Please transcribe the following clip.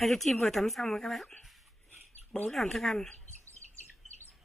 Hai chú chim vừa tắm xong rồi các bạn. Bố làm thức ăn.